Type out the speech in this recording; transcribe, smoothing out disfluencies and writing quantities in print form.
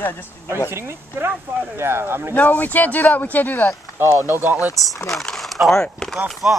Yeah, just. Are you kidding me? Get out farther. Yeah, I'm gonna. No, we can't do that. We can't do that. Oh, no gauntlets? No. All right. Oh, fuck.